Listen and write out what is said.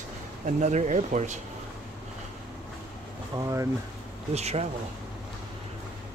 Another airport on this travel.